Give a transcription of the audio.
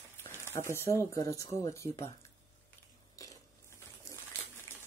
А поселок городского типа.